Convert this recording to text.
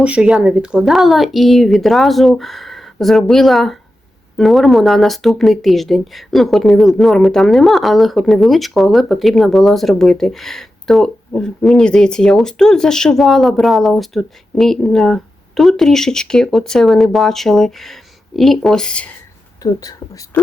Що я не відкладала і відразу зробила норму на наступний тиждень. Ну, хоч норми там нема, але хоч невеличко, але потрібно було зробити. То, мені здається, я ось тут зашивала, брала ось тут, тут трішечки, оце ви не бачили. І ось тут.